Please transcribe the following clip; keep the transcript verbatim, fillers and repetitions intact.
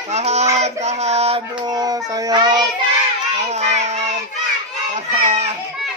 Tahan, tahan terus, ayo. Tahan. Tahan.